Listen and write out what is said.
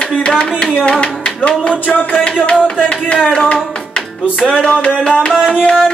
Vida mía, lo mucho que yo te quiero, lucero de la mañana.